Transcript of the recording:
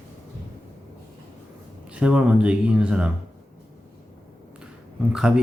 세 번 먼저 이기는 사람. 그럼 갑이.